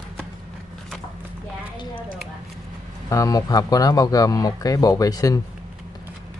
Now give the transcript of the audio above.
Dạ em giao được ạ. Một hộp của nó bao gồm một cái bộ vệ sinh.